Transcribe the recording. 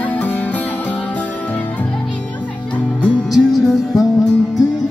Go to the party.